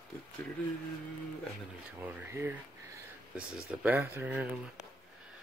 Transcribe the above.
And then we come over here. This is the bathroom.